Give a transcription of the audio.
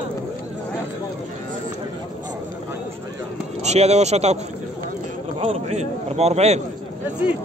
شي هذا واش عطاوك؟ 44. 44.